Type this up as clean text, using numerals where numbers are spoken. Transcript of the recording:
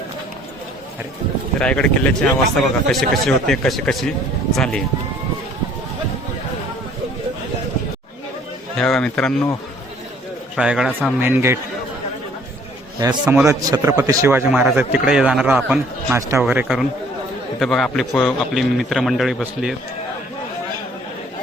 अरे, रायगड किल्ल्याची अवस्था बघा कशी कशी होते, कशी कशी झाली. हे बघा मित्रांनो, रायगडाचा मेन गेट. या समोरच छत्रपती शिवाजी महाराज आहेत. तिकडे जाणार आहोत आपण नाश्ता वगैरे करून. तिथं बघा, आपली मित्रमंडळी बसली आहेत.